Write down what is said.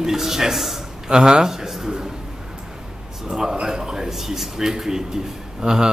His chest. Chest too. So what I like about that is he's very creative.